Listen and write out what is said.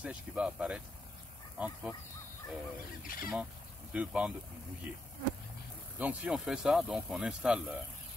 Sèche qui va apparaître entre justement deux bandes mouillées. Donc si on fait ça, donc on installe.